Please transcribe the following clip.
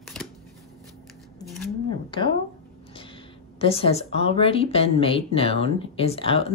There we go. This has already been made known, is out in